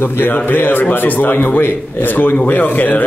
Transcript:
The player is also going away. It's going away. Yeah, okay.